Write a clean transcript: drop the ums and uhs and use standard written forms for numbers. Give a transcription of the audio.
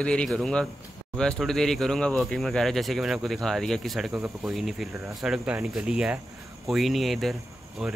देर ही करूँगा, बस थोड़ी देर ही करूँगा वॉकिंग वगैरह। जैसे कि मैंने आपको दिखा दिया कि सड़कों पर कोई नहीं फिर रहा, सड़क तो है नहीं, गली है, कोई नहीं है इधर। और।